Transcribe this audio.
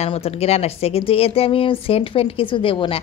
মতন গ্রান আসছে, কিন্তু এতে আমি সেন্ট ফেন্ট কিছু দেবো না।